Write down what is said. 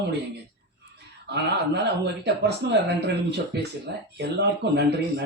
முடியுங்க. ஆனால் அதனால அவங்கக்கிட்ட பர்சனலாக 2.5 நிமிஷம் பேசிடுறேன். எல்லாருக்கும் நன்றி.